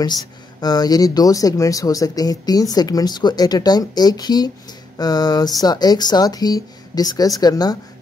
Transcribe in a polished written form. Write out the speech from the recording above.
यानी दो सेगमेंट्स हो सकते हैं, तीन सेगमेंट्स को at a time एक साथ ही डिस्कस करना।